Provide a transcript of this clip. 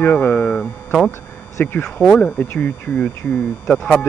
Tentes, c'est que tu frôles et tu t'attrapes.